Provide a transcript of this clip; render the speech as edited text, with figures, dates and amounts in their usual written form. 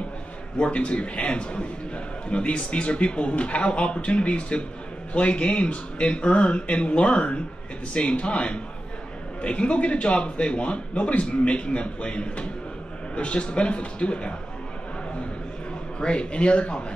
Work until your hands bleed. You know, these are people who have opportunities to play games and earn and learn at the same time. They can go get a job if they want. Nobody's making them play anything. There's just a benefit to do it now. Great. Any other comments?